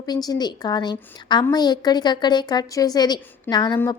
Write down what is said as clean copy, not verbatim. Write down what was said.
చూపించింది. కానీ అమ్మ ఎక్కడికక్కడే కట్ చేసేది. నానమ్మ.